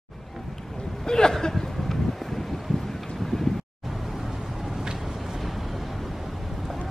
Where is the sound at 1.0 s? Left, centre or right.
Left.